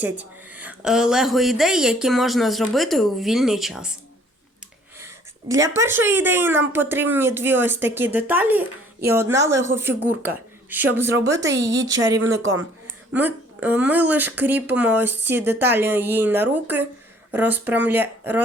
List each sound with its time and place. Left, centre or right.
0.0 s speech: centre
4.9 s speech: centre
11.2 s a woman's voice: right
13.1 s speech: centre